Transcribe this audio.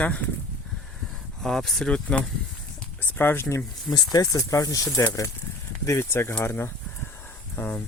Абсолютно справжнє мистецтво, справжні шедеври. Дивіться, як гарно.